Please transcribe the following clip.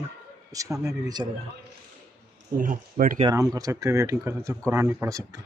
कुछ काम अभी भी चल रहा है। यहाँ बैठ के आराम कर सकते हैं, वेटिंग कर सकते हैं, कुरान भी पढ़ सकते हैं।